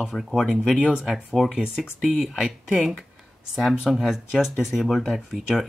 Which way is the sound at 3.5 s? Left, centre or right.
Centre.